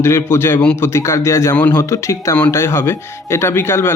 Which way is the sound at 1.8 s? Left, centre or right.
Left.